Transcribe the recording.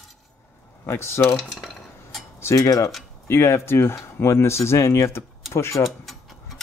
Like so. So you have to, when this is in, you have to push up.